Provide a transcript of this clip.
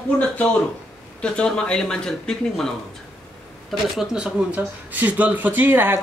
पूर्ण चौर हो, त्यो चौरमा अहिले मान्छेहरू पिकनिक मनाउनुहुन्छ। तपाईँ सोच्न सक्नुहुन्छ, सिसदल सोचिरहेको।